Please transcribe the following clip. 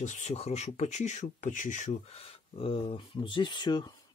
Сейчас все хорошо почищу. Почищу вот здесь все.